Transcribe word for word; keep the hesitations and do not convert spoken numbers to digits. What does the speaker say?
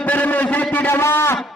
பெருமை சேர்த்திடவா?